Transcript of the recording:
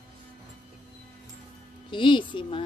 Riquíssima.